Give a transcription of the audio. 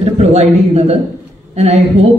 Provide ചെയ്യുന്നത്. And I hope.